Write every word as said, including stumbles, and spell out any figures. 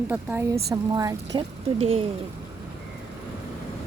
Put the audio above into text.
Punta tayo sa market today.